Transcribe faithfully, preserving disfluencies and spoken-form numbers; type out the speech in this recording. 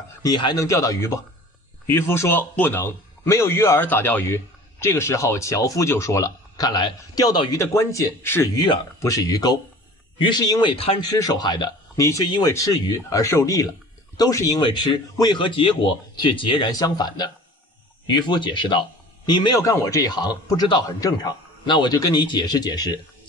你还能钓到鱼不？”渔夫说：“不能，没有鱼饵咋钓鱼？”这个时候，樵夫就说了：“看来钓到鱼的关键是鱼饵，不是鱼钩。鱼是因为贪吃受害的，你却因为吃鱼而受利了。都是因为吃，为何结果却截然相反呢？”渔夫解释道：“你没有干我这一行，不知道很正常。那我就跟你解释解释。”